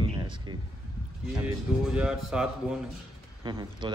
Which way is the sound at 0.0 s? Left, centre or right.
Centre.